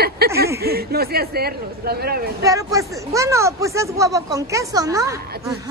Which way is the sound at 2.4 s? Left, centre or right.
Centre.